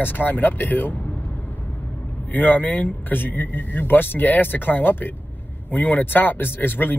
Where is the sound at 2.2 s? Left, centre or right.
Left.